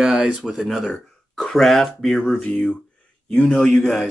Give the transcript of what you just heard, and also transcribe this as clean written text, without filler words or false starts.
Guys, with another craft beer review. You know you guys.